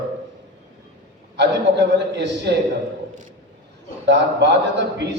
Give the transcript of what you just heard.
అది ఒకవేళ ఎస్సీ అయిందనుకో, దాని బాధ్యత.